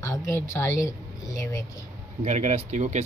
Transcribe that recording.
आगे जाली लेवे के। घर गृहस्थी को कैसे।